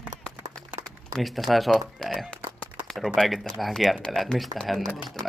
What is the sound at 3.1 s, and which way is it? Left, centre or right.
Speech, centre.